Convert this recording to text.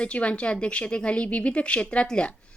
सचिवांच्या अध्यक्षतेखाली विविध क्षेत्रातल्या.